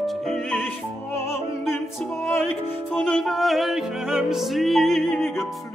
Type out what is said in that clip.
Ich von dem Zweig, von welchem sie gepflückt.